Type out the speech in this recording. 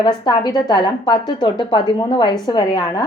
വ്യവസ്ഥാപിത തലം 10 തൊട്ട് 13 വയസ്സ് വരെയാണ്.